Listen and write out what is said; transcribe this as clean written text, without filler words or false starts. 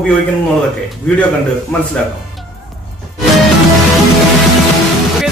ഉപയോഗിക്കണം എന്നുള്ളതൊക്കെ വീഡിയോ കണ്ട് മനസ്സിലാക്കാം.